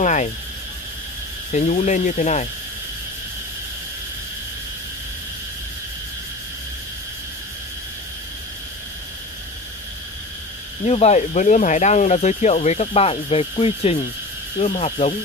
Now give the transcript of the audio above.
Ngày sẽ nhú lên như thế này. Như vậy, vườn ươm Hải Đăng đã giới thiệu với các bạn về quy trình ươm hạt giống.